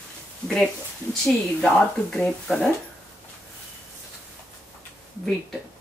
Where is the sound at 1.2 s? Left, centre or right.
Centre.